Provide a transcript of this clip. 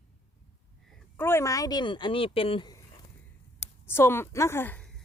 กล้วยไม้ดิน อันนี้เป็น ส้มนะคะ